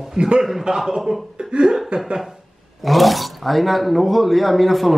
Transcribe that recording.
Normal. Aí no rolê a mina falou,